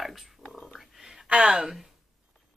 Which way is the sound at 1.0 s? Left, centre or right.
Centre.